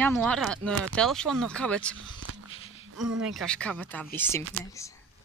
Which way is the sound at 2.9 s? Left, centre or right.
Right.